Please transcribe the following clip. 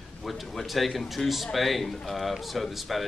Were taken to Spain, so the Spanish.